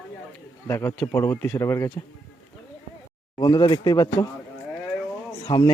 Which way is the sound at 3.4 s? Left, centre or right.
Centre.